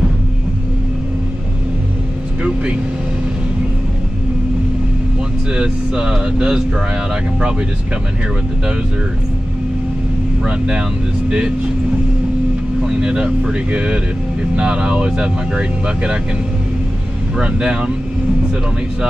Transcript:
Scooping. Once this does dry out, I can probably just come in here with the dozer and run down this ditch, clean it up pretty good. If not, I always have my grading bucket I can run down, sit on each side.